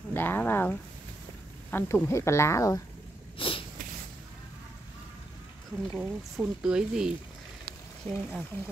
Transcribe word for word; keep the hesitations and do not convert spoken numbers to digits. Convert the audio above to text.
Đá vào ăn thủng hết cả lá rồi. Không có phun tưới gì, à, không có.